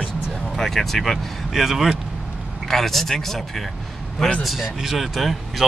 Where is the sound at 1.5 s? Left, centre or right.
Centre.